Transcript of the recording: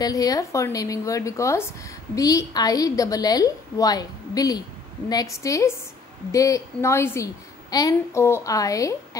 Here for naming word because Billy, Billy. Next is noisy, Noisy.